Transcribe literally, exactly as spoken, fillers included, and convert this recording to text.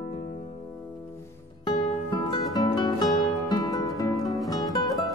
(no speech)